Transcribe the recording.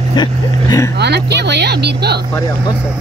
भन के भयो वीरको?